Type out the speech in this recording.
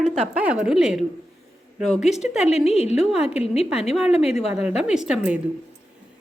తప్ప ఎవరూ లేరు. రోగిష్టి తల్లిని ఇల్లు వాకిలిని పనివాళ్ల మీద వదలడం ఇష్టం లేదు.